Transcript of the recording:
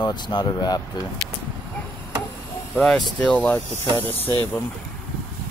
It's not a raptor, but I still like to try to save them.